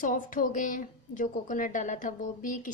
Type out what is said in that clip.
Soft हो गए हैं, जो कोकोनट डाला था वो भी।